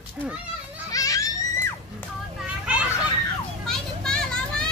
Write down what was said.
ไปถึงบ้านแล้ว